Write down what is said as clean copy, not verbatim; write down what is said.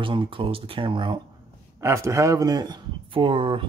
Let me close the camera out. After having it for